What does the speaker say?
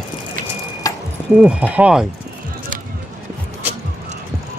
Oh, hi.